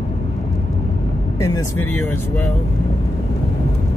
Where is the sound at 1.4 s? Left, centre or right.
Centre.